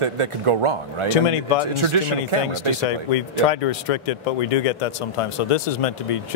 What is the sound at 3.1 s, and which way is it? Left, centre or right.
Speech, left.